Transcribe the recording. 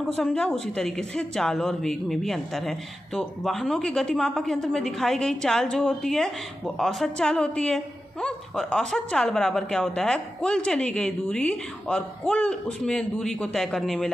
को समझा, उसी तरीके से चाल और वेग में भी अंतर है। तो वाहनों के गतिमापक यंत्र में दिखाई गई चाल जो होती है वो औसत चाल होती है। और औसत चाल बराबर क्या होता है, कुल चली गई दूरी और कुल उसमें दूरी को तय करने में।